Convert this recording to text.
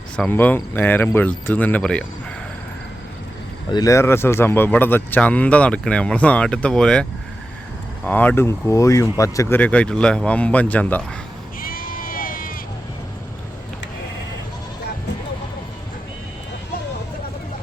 സംഭവം നേരം വെളുത്ത് തന്നെ പറയാം. അതിലേറെ രസം സംഭവം ഇവിടെ ചന്ത നടക്കണേ. നമ്മളെ നാട്ടിലത്തെ പോലെ ആടും കോഴിയും പച്ചക്കറിയൊക്കെ ആയിട്ടുള്ള വമ്പൻ ചന്ത.